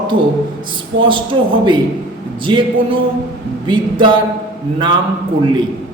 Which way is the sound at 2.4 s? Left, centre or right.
Right.